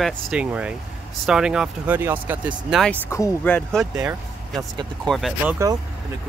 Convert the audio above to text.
Stingray. Starting off the hood, you also got this nice, cool red hood there. You also got the Corvette logo and the